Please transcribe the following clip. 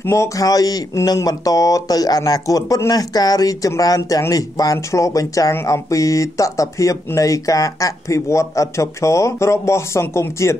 មកហើយនឹងបន្តទៅអនាគត។ ពិតណាស់ការរីកចម្រើនទាំងនេះបានឆ្លុះបញ្ចាំងអំពីតថភាពនៃការអភិវឌ្ឍឥតឈប់ឈររបស់សង្គមជាតិ។